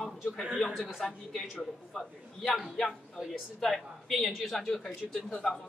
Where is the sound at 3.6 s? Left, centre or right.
Centre.